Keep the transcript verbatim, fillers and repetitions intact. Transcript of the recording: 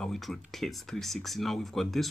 How it rotates three sixty. Now we've got this.